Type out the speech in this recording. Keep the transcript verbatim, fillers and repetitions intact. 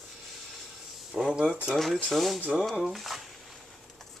For my tummy tum tum.